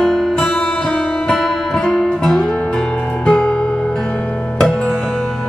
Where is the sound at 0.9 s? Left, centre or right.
Left.